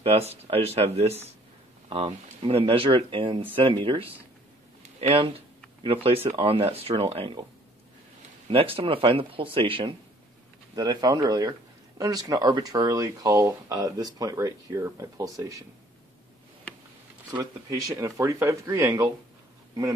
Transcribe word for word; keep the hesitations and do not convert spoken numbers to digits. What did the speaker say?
Best, I just have this. Um, I'm gonna measure it in centimeters, and I'm gonna place it on that sternal angle. Next, I'm gonna find the pulsation that I found earlier. And I'm just gonna arbitrarily call uh, this point right here my pulsation. So with the patient in a forty-five degree angle, I'm gonna